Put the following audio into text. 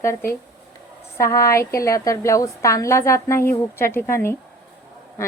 करते. 6 आय केल्या तर ब्लाऊज ताणला जात नाही हुकच्या ठिकाणी.